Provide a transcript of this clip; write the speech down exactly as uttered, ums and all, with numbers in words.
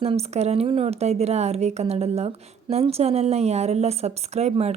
ನಮಸ್ಕಾರ, ನೀವು ನೋಡ್ತಾ ಇದ್ದೀರಾ R V Kannada vlog. ನನ್ನ ಚಾನಲ್ನ ಯಾರೆಲ್ಲ ಸಬ್ಸ್ಕ್ರೈಬ್.